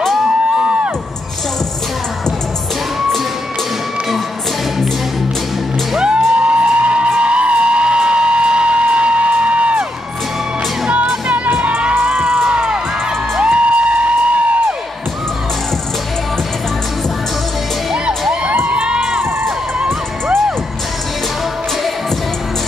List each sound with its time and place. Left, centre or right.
5.9 s music: right
6.4 s music: right
10.9 s music: right
13.4 s music: right
18.5 s children shouting: right